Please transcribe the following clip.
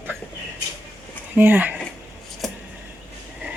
นี่ค่ะ